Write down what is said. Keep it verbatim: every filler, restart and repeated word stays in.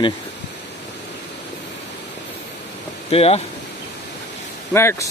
Ini. Oke ya. Next.